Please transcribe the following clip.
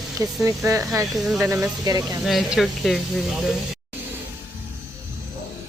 Kesinlikle herkesin denemesi gereken bir şey. Evet, çok keyifliydi.